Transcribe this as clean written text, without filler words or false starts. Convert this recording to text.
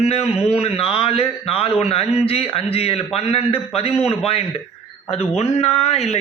1 3 4 4 1 5 5 7 12 13 point. அது ஒன்றா இல்லை.